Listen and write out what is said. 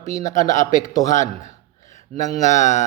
Pinaka naapektuhan ng